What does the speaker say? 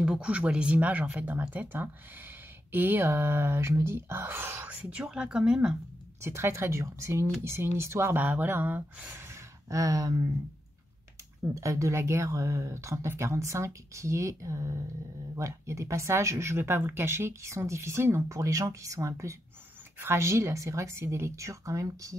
Beaucoup, je vois les images en fait dans ma tête, hein, et je me dis, oh, c'est dur là quand même. C'est très très dur. C'est une histoire, bah voilà, hein, de la guerre 39-45 qui est, voilà, il y a des passages, je ne vais pas vous le cacher, qui sont difficiles. Donc pour les gens qui sont un peu fragiles, c'est vrai que c'est des lectures quand même qui